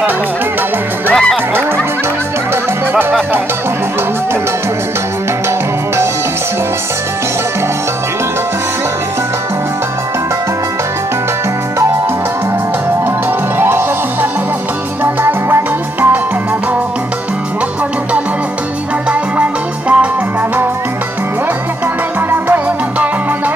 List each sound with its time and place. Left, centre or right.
2.9 s music: right
13.6 s music: right
19.0 s music: right